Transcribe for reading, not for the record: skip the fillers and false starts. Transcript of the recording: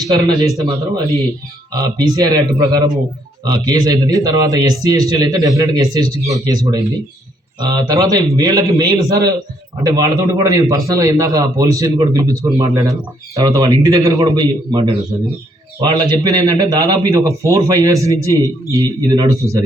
బహిష్కరణ చేస్తే మాత్రం అది పీసీఆర్ యాక్ట్ ప్రకారము కేసు అవుతుంది. తర్వాత ఎస్సీ ఎస్టీలు అయితే డెఫినెట్గా SC ST case కూడా అయింది. తర్వాత వీళ్ళకి మెయిన్ సార్, అంటే వాళ్ళతోటి కూడా నేను పర్సనల్గా ఇందాక పోలీస్ స్టేషన్ కూడా పిలిపించుకొని మాట్లాడాను. తర్వాత వాళ్ళ ఇంటి దగ్గర కూడా పోయి మాట్లాడాను సార్ నేను. వాళ్ళ చెప్పింది ఏంటంటే దాదాపు ఇది ఒక 4-5 ఇయర్స్ నుంచి ఇది నడుస్తుంది సార్.